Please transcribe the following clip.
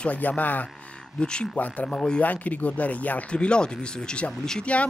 Sua Yamaha 250, ma voglio anche ricordare gli altri piloti, visto che ci siamo, li citiamo.